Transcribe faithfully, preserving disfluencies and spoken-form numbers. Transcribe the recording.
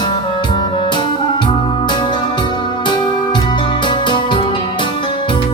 (no speech)